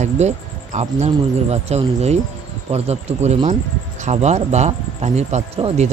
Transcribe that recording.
থাকবে। আপনার মুরগির বাচ্চা অনুযায়ী পর্যাপ্ত পরিমাণ খাবার বা পানির পাত্র দিতে।